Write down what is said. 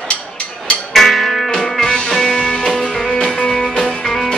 (no speech)